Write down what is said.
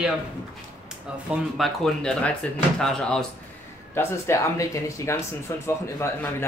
Hier vom Balkon der 13. Etage aus. Das ist der Anblick, den ich die ganzen 5 Wochen über immer wieder